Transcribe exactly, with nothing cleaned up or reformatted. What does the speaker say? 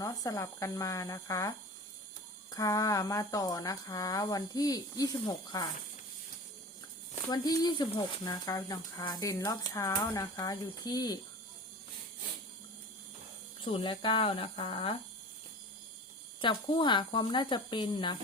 เนาะสลับกันมานะคะ ค่ะมาต่อนะคะวันที่ ยี่สิบหก ค่ะ วันที่ ยี่สิบหก นะคะพี่น้องคะเด่นรอบเช้านะคะอยู่ที่ ศูนย์และ เก้า นะคะ จับคู่หาความน่าจะเป็นนะ